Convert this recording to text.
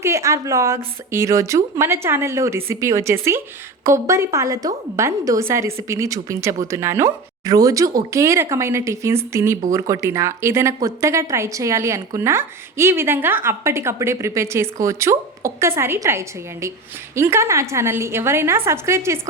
KR vlogs. ఈరోజు మన ఛానల్లో రెసిపీ వచ్చేసి కొబ్బరి పాలతో బన్ దోశ రెసిపీని చూపించబోతున్నాను. రోజు ఒకే రకమైన టిఫిన్స్ తిని బోర్ కొట్టినా, ఏదైనా కొత్తగా ట్రై చేయాలి అనుకున్నా ఈ విధంగా అప్పటికప్పుడే ప్రిపేర్ చేసుకోవచ్చు. ఒక్కసారి ట్రై చేయండి. ఇంకా నా ఛానల్ని ఎవరైనా సబ్స్క్రైబ్ చేసుకో.